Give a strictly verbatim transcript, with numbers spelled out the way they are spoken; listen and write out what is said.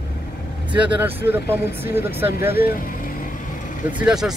Cilat janë arsyet e pamundësimit të kësaj mbledhjeje? Dhe cila është